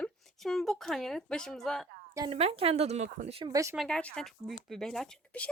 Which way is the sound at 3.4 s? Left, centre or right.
Right.